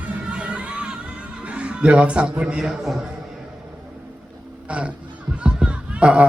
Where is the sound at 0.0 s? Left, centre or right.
Centre.